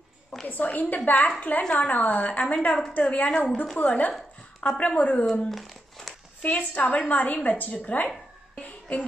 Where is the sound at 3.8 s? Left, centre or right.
Left.